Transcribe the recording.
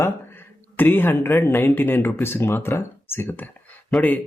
399 ರುಪೀಸಿಗೆ ಮಾತ್ರ ಸಿಗುತ್ತೆ ನೋಡಿ.